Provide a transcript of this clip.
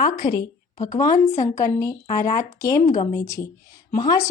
આખરે ભગવાન શંકરને આ રાત કેમ ગમે છે?